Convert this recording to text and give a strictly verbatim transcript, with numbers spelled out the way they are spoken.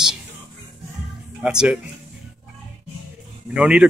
That's it. No need to.